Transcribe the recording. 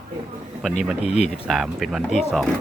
วันนี้วันที่ 23 เป็นวันที่ 2